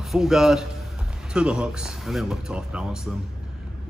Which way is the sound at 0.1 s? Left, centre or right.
Centre.